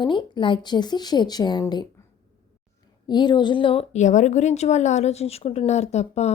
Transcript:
Like చేసి share చేయండి. ఈ రోజుల్లో ఎవరి గురించి వాళ్ళు ఆలోచించుకుంటున్నారు తప్ప.